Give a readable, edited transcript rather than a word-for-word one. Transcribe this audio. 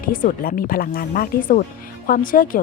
ที่สุดและมีพลังงานมากที่สุด ความเชื่อเกี่ยว